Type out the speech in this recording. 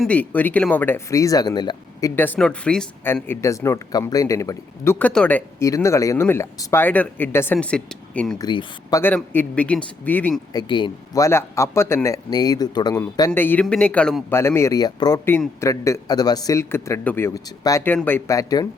ചിലന്തി ഒരിക്കലും അവിടെ ഫ്രീസ് ആകുന്നില്ല. It does not freeze and it does not complain anybody. ദുഃഖത്തോടെ ഇരുന്ന് കളയുന്നുമില്ല. Spider, it doesn't sit in grief. പകരം it begins weaving again. വല അപ്പം തന്നെ നെയ്ത് തുടങ്ങുന്നു, തന്റെ ഇരുമ്പിനേക്കാളും ബലമേറിയ പ്രോട്ടീൻ ത്രെഡ് അഥവാ സിൽക്ക് ത്രെഡ് ഉപയോഗിച്ച്, pattern by pattern.